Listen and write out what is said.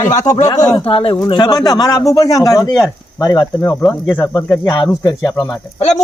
વાત સાંભળો. ચાલે એવું નહીં. સરપંચ, તમારે આવવું પડશે અંગાજી. હોભળો તો યાર, મારી વાત તમે હોભળો. જે સરપંચ કરશે સારું જ કરશે આપણા માટે. એટલે.